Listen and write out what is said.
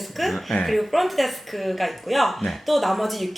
그리고 프론트 데스크가 있고요. 또 나머지.